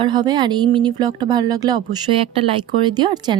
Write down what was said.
হবে। আর এই মিনি ব্লগটা ভালো লাগলে অবশ্যই একটা লাইক করে দিও আর চ্যানেল।